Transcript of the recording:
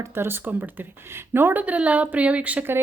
ತರಿಸ್ಕೊಂಡ್ಬಿಡ್ತೀವಿ. ನೋಡಿದ್ರಲ್ಲ ಪ್ರಿಯ ವೀಕ್ಷಕರೇ.